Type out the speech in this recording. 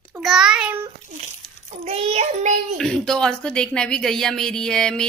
गाय गैया मेरी। तो और उसको देखना भी गैया मेरी है।